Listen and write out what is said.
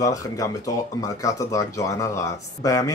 לכם גם בתור מלכת הדראג ג'ואנה ראס. בימים